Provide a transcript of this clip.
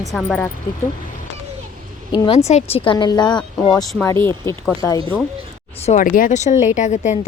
ಸಾಂಬಾರು ಆಗ್ತಿತ್ತು. ಇನ್ನು ಒಂದು ಸೈಡ್ ಚಿಕನ್ ಎಲ್ಲ ವಾಶ್ ಮಾಡಿ ಎತ್ತಿಟ್ಕೋತಾ ಇದ್ರು. ಸೊ ಅಡುಗೆ ಆಗೋಷ್ಟರಲ್ಲಿ ಲೇಟ್ ಆಗುತ್ತೆ ಅಂತ.